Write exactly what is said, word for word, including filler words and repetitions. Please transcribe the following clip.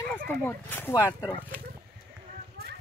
Como cuatro.